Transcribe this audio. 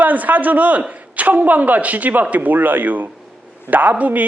사주는 천관과 지지밖에 몰라요. 나붐이.